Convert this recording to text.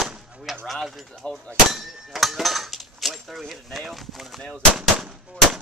We got risers that hold like this and hold it up. Went through, hit a nail, one of the nails.